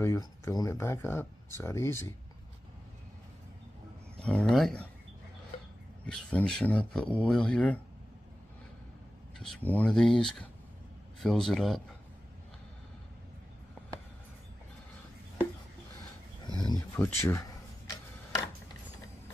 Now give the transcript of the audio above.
You filling it back up. It's that easy. All right, just finishing up the oil here. Just one of these fills it up. And you put your